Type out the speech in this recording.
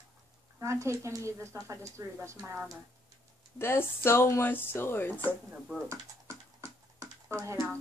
Do not take any of the stuff I just threw. That's my armor. That's so much swords. I'm taking a book. Go ahead, Al.